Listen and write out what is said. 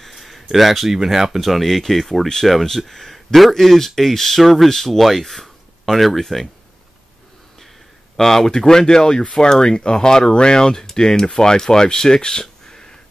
It actually even happens on the AK-47s. There is a service life on everything. With the Grendel, you're firing a hotter round than the 5.56.